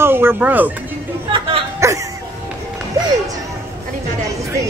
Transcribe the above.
We're broke. I need my daddy to see.